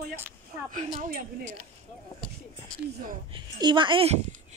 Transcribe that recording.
Sapi mau ya, Bune, ya. Iya. Iwake.